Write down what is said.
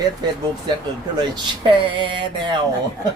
เฟซบุ๊กเสียงอึ่งเทเลย Channel.